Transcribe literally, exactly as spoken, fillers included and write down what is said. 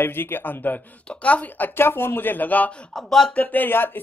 जी के अंदर। तो काफी अच्छा फोन मुझे लगा। अब बात करते हैं यार।